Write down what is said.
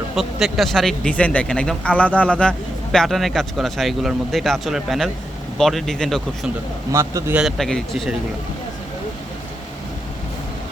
প্রত্যেকটা শাড়ির ডিজাইন দেখেন, একদম আলাদা আলাদা প্যাটার্নের কাজ করা শাড়িগুলোর মধ্যে। এটা আঁচলের প্যানেল, বডির ডিজাইনটাও খুব সুন্দর। মাত্র 2000 টাকা দিচ্ছি শাড়িগুলো।